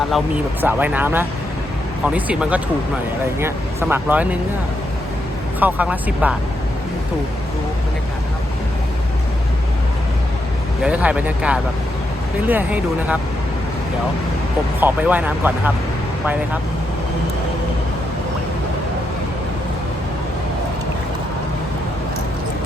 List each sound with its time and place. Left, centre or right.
0.6 s speech: centre
5.5 s speech: centre
10.8 s speech: centre
14.8 s speech: centre